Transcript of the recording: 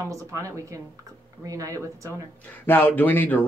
Stumbles upon it, we can reunite it with its owner. Now, do we need to